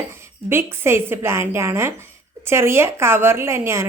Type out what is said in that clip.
Big size plant ആണ്. ചെറിയ കവറിൽ തന്നെയാണ്.